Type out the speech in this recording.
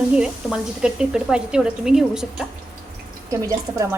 घेऊया. तुम्हाला जितकं तिखट पाहिजे तेवढं तुम्ही घेऊ शकता, कमी जास्त प्रमाणात.